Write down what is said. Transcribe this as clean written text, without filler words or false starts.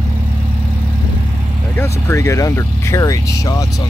I got some pretty good undercarriage shots on